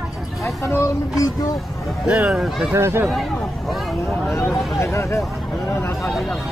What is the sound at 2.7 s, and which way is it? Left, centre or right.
Speech, right.